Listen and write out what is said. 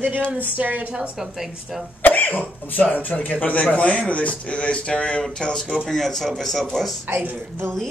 They're doing the stereo telescope thing still. I'm sorry, I'm trying to catch my Are they breath. playing? Are they stereo telescoping at South by Southwest? I believe.